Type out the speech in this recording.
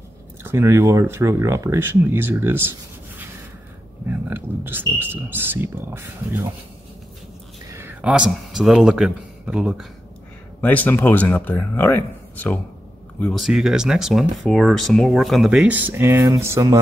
The cleaner you are throughout your operation, the easier it is. Man, that glue just loves to seep off. There you go. Awesome. So that'll look good. That'll look nice and imposing up there. All right. So we will see you guys next one for some more work on the base and some